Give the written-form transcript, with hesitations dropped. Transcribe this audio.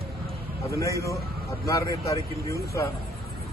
15, 16ನೇ ತಾರೀಕಿನ ದಿವಸ.